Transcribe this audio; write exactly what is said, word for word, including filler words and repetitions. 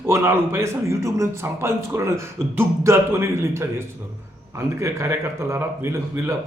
ఓ నాలుగు పైసలు యూట్యూబ్ నుంచి సంపాదించుకోవాలని దుగ్ధతోనే వీళ్ళు ఇట్లా చేస్తున్నారు. అందుకే కార్యకర్తలారా, వీళ్ళ వీళ్ళ.